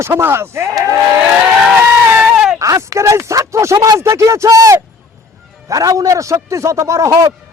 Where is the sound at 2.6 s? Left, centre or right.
Right.